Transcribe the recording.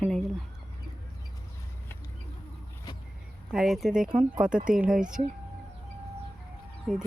এগুলো। আর এতে দেখুন কত তিল হয়েছে। এই।